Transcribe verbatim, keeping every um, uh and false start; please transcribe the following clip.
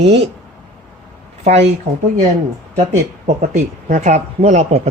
นี้ ไฟของตู้เย็นจะติดปกตินะครับ เมื่อเราเปิดประ